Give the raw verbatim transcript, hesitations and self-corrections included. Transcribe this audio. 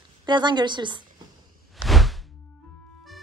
Birazdan görüşürüz.